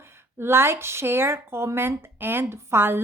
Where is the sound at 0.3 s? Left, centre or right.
Right.